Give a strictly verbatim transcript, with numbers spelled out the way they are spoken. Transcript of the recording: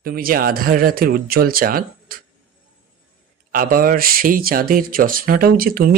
তুমি যে আধার রাতের উজ্জ্বল চাঁদ, আবার সেই চাঁদের জ্যোৎস্নাটাও যে তুমি।